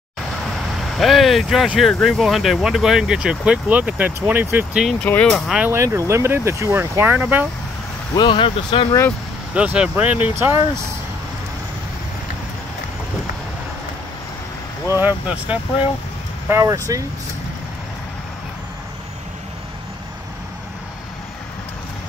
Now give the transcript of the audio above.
Hey, Josh here at Greenville Hyundai. Wanted to go ahead and get you a quick look at that 2015 Toyota Highlander Limited that you were inquiring about. Will have the sunroof, does have brand new tires. We'll have the step rail, power seats.